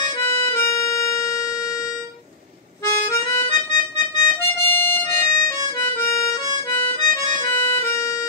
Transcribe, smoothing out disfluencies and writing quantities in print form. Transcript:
(no speech)